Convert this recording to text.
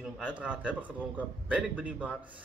Uiteraard hebben gedronken. Ben ik benieuwd naar.